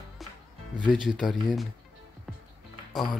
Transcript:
Végétarienne.